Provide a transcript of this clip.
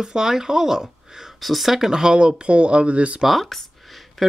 Holo. So second holo pull of this box.